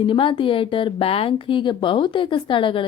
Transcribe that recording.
Cinema theatre, bank, ಹೀಗೆ ಬಹುತೇಕ ಸ್ಥಳಗಳಲ್ಲಿ.